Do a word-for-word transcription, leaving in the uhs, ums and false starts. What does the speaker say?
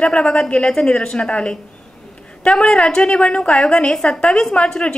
प्रभागात गेल्याचे निदर्शनात आले. त्यामुळे राज्य निवडणूक आयोगाने सत्तावीस मार्च रोजी.